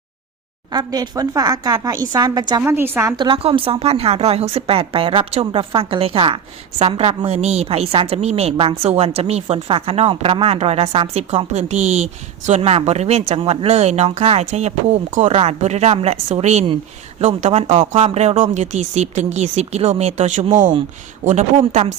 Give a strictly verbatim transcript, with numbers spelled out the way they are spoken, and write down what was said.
อัปเดตฝนฟ้าอากาศภาคอีสานประจำวันที่ สาม ตุลาคม สองพันห้าร้อยหกสิบแปด ไปรับชมรับฟังกันเลยค่ะ สำหรับมื้อนี้ภาคอีสานจะมีเมฆบางส่วน จะมีฝนฟ้าคะนองประมาณร้อยละสามสิบ ของพื้นที่ ส่วนมากบริเวณจังหวัดเลยหนองคาย ชัยภูมิ โคราช บุรีรัมย์ และสุรินทร์ ลมตะวันออกความเร็วลมอยู่ที่ สิบถึงยี่สิบ กิโลเมตรต่อชั่วโมง อุณหภูมิต่ำ